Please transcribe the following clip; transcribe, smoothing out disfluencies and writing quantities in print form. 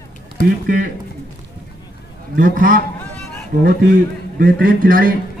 Team के नोखा बहुत ही बेहतरीन खिलाड़ी।